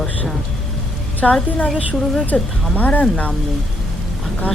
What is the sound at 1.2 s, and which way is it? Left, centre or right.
Speech, centre.